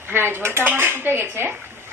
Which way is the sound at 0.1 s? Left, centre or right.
Right.